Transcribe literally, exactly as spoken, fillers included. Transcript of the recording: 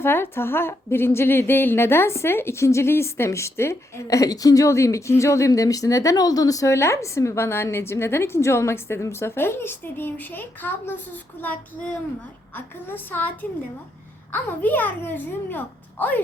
Sefer Taha birinciliği değil, nedense ikinciliği istemişti. Evet. İkinci olayım, ikinci olayım demişti. Neden olduğunu söyler misin mi bana anneciğim? Neden ikinci olmak istedin bu sefer? En istediğim şey kablosuz kulaklığım var. Akıllı saatim de var. Ama V R gözlüğüm yoktu. O